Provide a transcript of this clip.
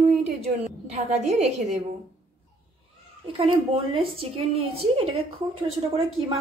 মিনিটের জন্য ঢাকা দিয়ে রেখে দেব। এখানে বোনলেস চিকেন নিয়েছি, এটাকে খুব ছোটো ছোটো করে কিমা।